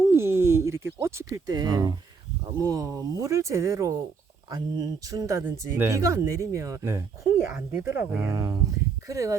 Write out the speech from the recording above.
콩이 이렇게 꽃이 필 때 뭐 물을 제대로 안 준다든지 네. 비가 안 내리면 네. 콩이 안 되더라고요. 아. 그래가지고.